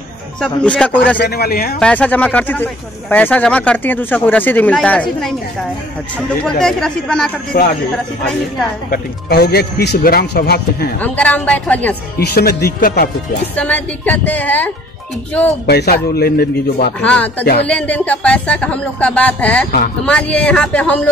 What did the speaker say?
सब उसका कोई रसीद रहने वाली हैं? पैसा जमा करती है तो उसका कोई रसीद ही मिलता है? रसीद नहीं मिलता है। अच्छा। हम लोग बोलते हैं कि रसीद बना कर दे दीजिए, रसीद नहीं मिलता है। कटिंग कहोगे किस ग्राम सभा से हैं? हम ग्राम बैठवलिया से। इस समय दिक्कत आपको क्या? इस समय दिक्कत ये है कि जो पैसा जो लेन देन की जो बात है, हाँ, तो जो लेन देन का पैसा का हम लोग का बात है, हाँ। तो मान लीजिए यहाँ पे हम लोग।